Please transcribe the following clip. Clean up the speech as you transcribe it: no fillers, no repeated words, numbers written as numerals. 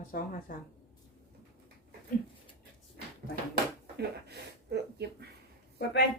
52 53 ไป เออ เก็บ ไปไป